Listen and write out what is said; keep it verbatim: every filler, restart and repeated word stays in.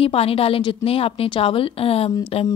ही पानी डालें जितने आपने चावल।